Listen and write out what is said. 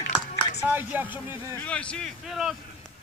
Άγια Ψωμίδης.